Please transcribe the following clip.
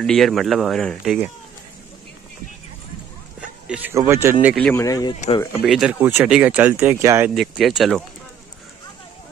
Dear मतलब हरण, ठीक है। इसके ऊपर चढ़ने के लिए मना है तो अभी इधर कुछ है, ठीक है। चलते हैं, क्या है देखते हैं, चलो।